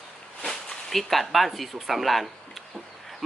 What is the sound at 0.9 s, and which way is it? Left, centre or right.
Speech, centre.